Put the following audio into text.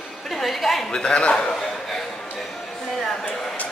Pedas lah juga kan? Boleh tahan lah. Boleh lah.